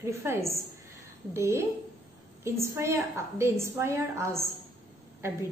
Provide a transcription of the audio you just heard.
Sacrifice, they inspire us every.